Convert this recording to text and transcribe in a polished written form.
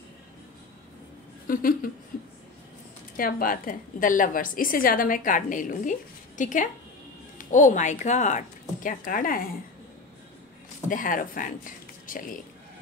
क्या बात है, the lovers. इससे ज़्यादा मैं कार्ड नहीं लूँगी, ठीक है। ओ my God, क्या कार्ड आए हैं, the hierophant. चलिए।